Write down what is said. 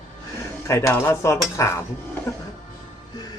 ไข่ดาวราดซอสมะขาม